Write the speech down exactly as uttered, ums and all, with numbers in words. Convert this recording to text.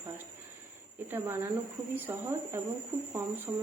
এটা বানানো খুবই সহজ এবং খুব কম সময়।